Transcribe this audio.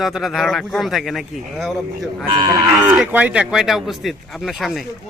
অতটা ধারণা কম থাকে নাকি? হ্যাঁ, ওরা বুঝে না। আচ্ছা, তাহলে আজকে কয়টা কয়টা উপস্থিত আপনার সামনে?